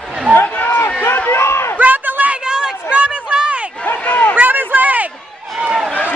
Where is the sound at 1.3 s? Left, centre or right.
Left.